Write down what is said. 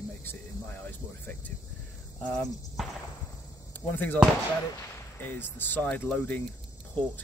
Makes it, in my eyes, more effective. One of the things I like about it is the side loading port.